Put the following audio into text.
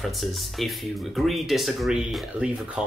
If you agree, disagree, leave a comment.